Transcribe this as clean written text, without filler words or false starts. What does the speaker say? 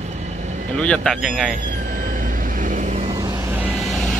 ไม่รู้จะตักยังไง